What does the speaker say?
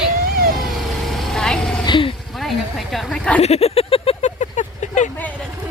ไหน เมื่อไหร่จะเคยจอดไว้ก่อน แม่เดิน.